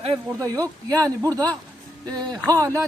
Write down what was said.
Ev orada yok. Yani burada hala.